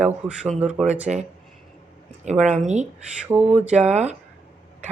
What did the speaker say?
খুব সুন্দর করেছে। এবার আমি সোজা।